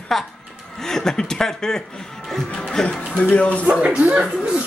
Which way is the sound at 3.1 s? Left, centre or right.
Left.